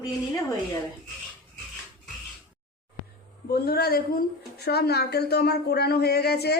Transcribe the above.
কুড়িয়ে নিলে হয়ে যাবে। বন্ধুরা দেখুন, সব নারকেল তো আমার কোরানো হয়ে গেছে।